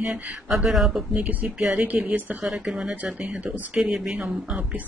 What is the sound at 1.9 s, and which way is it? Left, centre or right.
Speech, right.